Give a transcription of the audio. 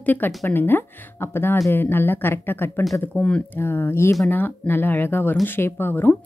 Cut பண்ணுங்கள். அப்போ தான் அது நல்லா கரெக்டாக கட் பண்ணுறதுக்கும் ஈவனாக நல்லா அழகாக வரும், ஷேப்பாக வரும்.